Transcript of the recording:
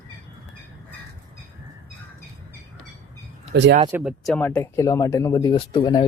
પછી આ છે બચ્ચા માટે ખેલવા માટેનું બધી વસ્તુ બનાવેલી.